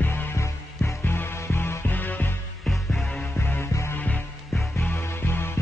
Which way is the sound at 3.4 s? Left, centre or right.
Left.